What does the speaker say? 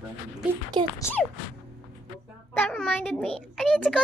Pikachu! That reminded me, I need to go.